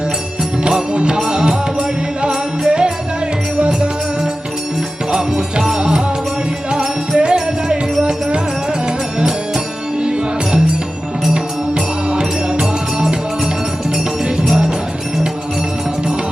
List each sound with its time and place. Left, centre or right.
0.7 s music: right
5.1 s music: centre
7.2 s music: centre
10.0 s music: right
11.7 s music: right
14.4 s jingle bell: centre